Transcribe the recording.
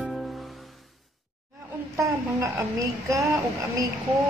Unta mga amiga ug amigo.